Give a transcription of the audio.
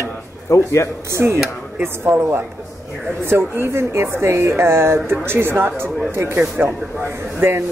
Oh, yep. Key is follow up. So even if they choose not to take your film, then